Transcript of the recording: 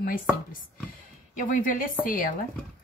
Mais simples. Eu vou envelhecer ela.